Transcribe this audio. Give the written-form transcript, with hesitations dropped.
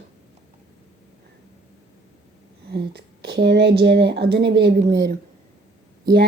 Evet. KVCV adını bile bilmiyorum. Yani.